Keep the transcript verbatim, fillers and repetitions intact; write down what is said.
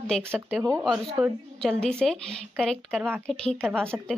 देख सकते हो और उसको जल्दी से करेक्ट करवा के ठीक करवा सकते हो।